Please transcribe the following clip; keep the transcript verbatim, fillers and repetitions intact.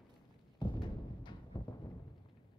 (no speech)